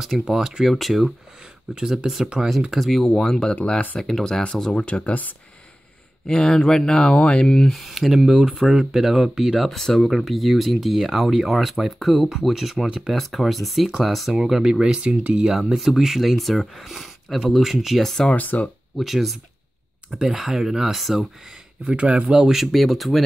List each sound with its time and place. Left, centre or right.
0.3 s speech: centre
1.8 s speech: centre; by 5.1 s left
6.2 s speech: centre
7.7 s speech: centre
14.4 s speech: centre
15.0 s speech: right
15.5 s speech: centre
18.0 s speech: centre
18.3 s speech: left
18.9 s speech: centre
21.8 s speech: right
22.3 s speech: centre